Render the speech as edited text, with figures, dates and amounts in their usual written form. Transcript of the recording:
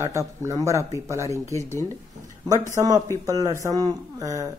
Lot of number of people are engaged in, but some of people or some.